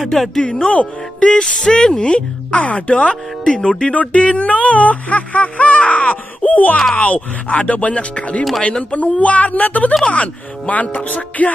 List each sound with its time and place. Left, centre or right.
0.0 s speech: centre
0.7 s speech: left
3.5 s speech: centre
3.9 s speech: left